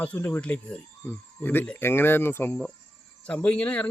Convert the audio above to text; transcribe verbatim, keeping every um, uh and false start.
വാസുവിന്റെ വീട്ടിലേക്ക് കയറി. ഉം. ഇത് എങ്ങനെയായിരുന്നു സംഭവം? സംഭവം ഇങ്ങനെ ഇറങ്ങി.